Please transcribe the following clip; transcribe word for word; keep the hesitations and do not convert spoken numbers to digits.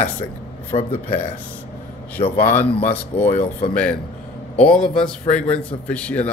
Classic from the past, Jovan Musk Oil for Men. All of us fragrance aficionados.